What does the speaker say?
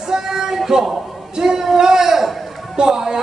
三个进来，大。